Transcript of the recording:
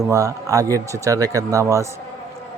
আগের যে 4 রাকাত নামাজ।